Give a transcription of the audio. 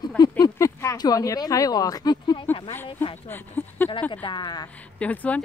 วัดเต็มค่ะ ช่วงเห็ดไข่ออก เห็ดไข่ค่ะ มาเลยค่ะ ช่วงกรกฎา เดี๋ยวชวน